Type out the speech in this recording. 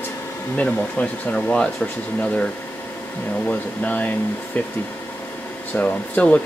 Minimal 2600 watts versus another, you know, what was it, 950. So I'm still looking.